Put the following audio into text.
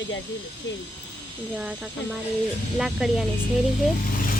જો આ કાકા મારી લાકડિયાની શેરી છે.